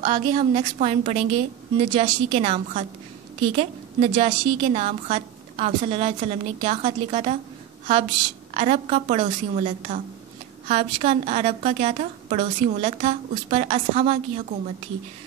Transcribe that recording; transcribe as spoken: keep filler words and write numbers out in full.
आगे हम next point पढ़ेंगे, नजाशी के नाम ख़त। ठीक है, नजाशी के नाम ख़त आप सल्लल्लाहु अलैहि वसल्लम ने क्या ख़त लिखा था? हब्श अरब का पड़ोसी मुल्क था। हब्श का अरब का क्या था? पड़ोसी मुल्क था। उस पर असहमा की हुकूमत थी।